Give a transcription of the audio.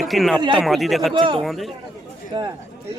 একটি নাপ্তা মাদি দেখাচ্ছি তোমাদের।